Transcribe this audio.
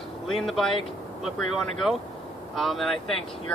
Lean the bike, look where you want to go, and I think you're